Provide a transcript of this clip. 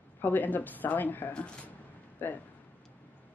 Probably end up selling her, but.